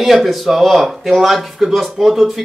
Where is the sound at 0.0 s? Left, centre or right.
Centre.